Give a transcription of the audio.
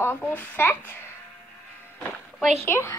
Set right here.